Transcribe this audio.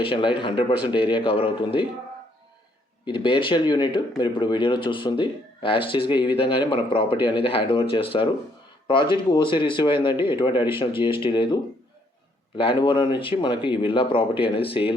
Light 100% area cover అవుతుంది. ఇది bare shell unit మీరు ఇప్పుడు వీడియోలో చూస్తుంది. యాస్టీస్గా ఈ విధంగానే మన ప్రాపర్టీ అనేది హ్యాండ్ ఓవర్ చేస్తారు. ప్రాజెక్ట్కి ఓసీ రిసీవ్ అయిందండి. ఎటువంటి అడిషనల్ జిఎస్టీ లేదు. ల్యాండ్ ఓనర్ నుంచి మనకి ఈ విల్లా ప్రాపర్టీ అనేది సేల్.